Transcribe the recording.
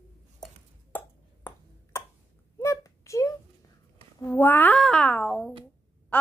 Neptune. Wow.